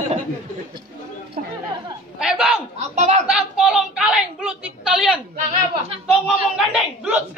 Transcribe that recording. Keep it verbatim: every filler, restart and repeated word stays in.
Eh bang, apa bang? Tak polong kaleng belut di kalian. Lah ngapa? Tong ngomong gandeng, belut.